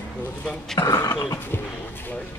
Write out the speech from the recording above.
Zaten ben.